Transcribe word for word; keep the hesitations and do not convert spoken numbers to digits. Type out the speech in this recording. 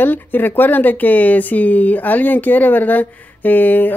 Y recuerden de que si alguien quiere, ¿verdad? Eh,